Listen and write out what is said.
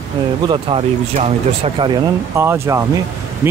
Bu da tarihi bir camidir Sakarya'nın Ağa Camii.